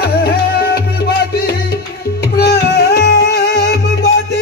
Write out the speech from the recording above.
প্রেম।